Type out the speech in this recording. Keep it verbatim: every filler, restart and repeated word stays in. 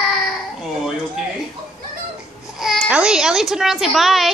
Oh, you okay? Ellie, Ellie, turn around and say bye.